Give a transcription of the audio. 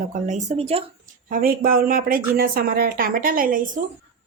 કરી લઈશું બીજો. હવે એક બાઉલમાં આપણે ઝીણા સમારેલા ટામેટાં લઈ લઈશું.